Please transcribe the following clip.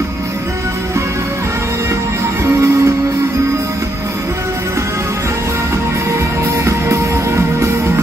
(no speech)